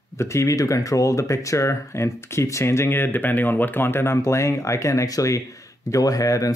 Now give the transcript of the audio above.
the TV to control the picture and keep changing it depending on what content I'm playing, I can actually go ahead and